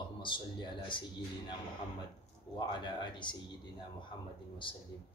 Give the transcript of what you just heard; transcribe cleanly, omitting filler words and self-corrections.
اللهم صل على سيدنا محمد وعلى آل سيدنا محمد وسلم.